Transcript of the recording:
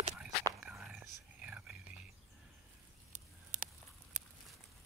A nice one, guys. Yeah, baby.